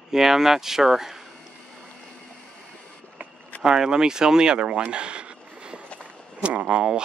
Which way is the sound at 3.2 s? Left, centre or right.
Right.